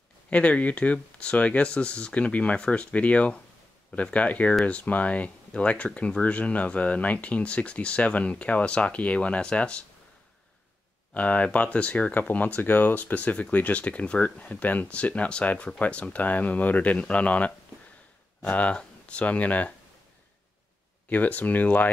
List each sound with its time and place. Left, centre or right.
0.3 s speech: centre
11.1 s speech: left
21.1 s speech: left